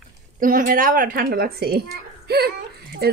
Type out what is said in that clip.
তোমার মেয়ের আবার ঠান্ডা লাগছে।